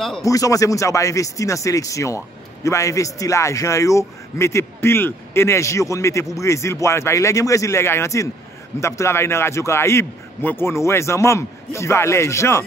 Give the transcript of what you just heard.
Poukisa w panse moun sa yo pa envesti nan seleksyon an? Yo pa envesti lajan yo, mete pil enèji yo konn mete pou Brezil, pou Ajantin. Paske lè gen Brezil, lè gen Ajantin. M t ap travay nan Radyo Karayib, mwen konn wè zanman m ki valè jan.